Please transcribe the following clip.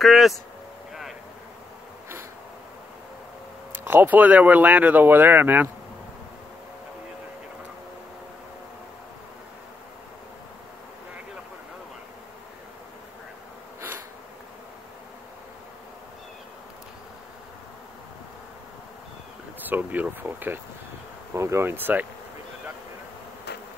Chris. Hopefully they were landed over there, man. Yeah, I gotta put another one. It's so beautiful. Okay, we'll go inside.